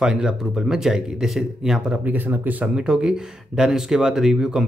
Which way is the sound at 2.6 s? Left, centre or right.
Centre.